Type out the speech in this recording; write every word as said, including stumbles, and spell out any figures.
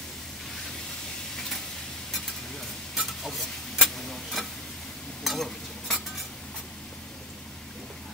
油。油めっちゃうまい。